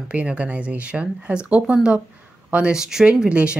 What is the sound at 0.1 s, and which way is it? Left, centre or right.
Speech, centre.